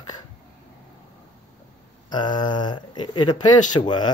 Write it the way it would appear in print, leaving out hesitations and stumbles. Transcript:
It appears to work.